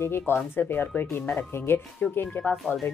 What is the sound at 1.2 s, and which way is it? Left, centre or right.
Speech, left.